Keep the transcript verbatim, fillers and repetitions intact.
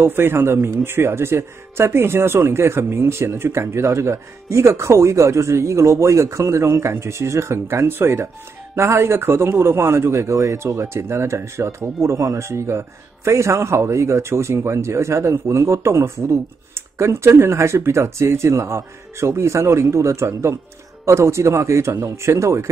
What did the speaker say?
都非常的明确啊。这些在变形的时候，你可以很明显的去感觉到这个一个扣一个，就是一个萝卜一个坑的这种感觉，其实是很干脆的。那它的一个可动度的话呢，就给各位做个简单的展示啊。头部的话呢，是一个非常好的一个球形关节，而且它的能够动的幅度跟真人还是比较接近了啊。手臂三六零度的转动，二头肌的话可以转动，拳头也可以。